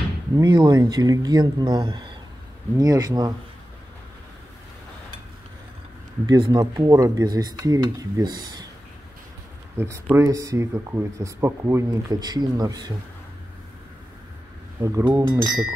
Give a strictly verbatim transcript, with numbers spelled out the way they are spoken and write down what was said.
Мило, интеллигентно, нежно, без напора, без истерики, без экспрессии какой-то, спокойненько, чинно все. Огромный такой.